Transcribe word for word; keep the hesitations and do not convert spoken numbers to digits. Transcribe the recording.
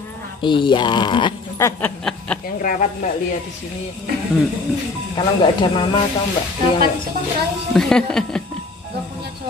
Iya. Yang rawat Mbak Lia di sini. Kalau nggak ada mama atau Mbak Lia. Itu kan terakhir saya juga nggak punya.